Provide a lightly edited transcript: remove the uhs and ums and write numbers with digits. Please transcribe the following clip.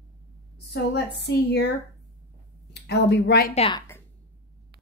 So let's see here. I'll be right back.